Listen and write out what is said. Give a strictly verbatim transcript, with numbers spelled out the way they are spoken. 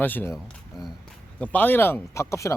하시네요. 예. 빵이랑 밥값이랑.